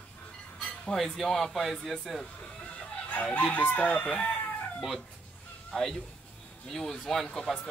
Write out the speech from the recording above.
Poison, you want poison yourself. I did the star apple, but I use 1 cup of star.